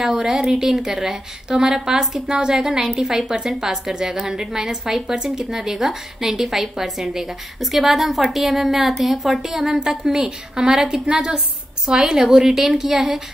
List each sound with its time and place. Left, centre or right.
0.0 s a woman's voice: centre